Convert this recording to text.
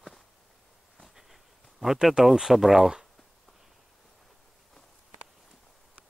Вот это он собрал.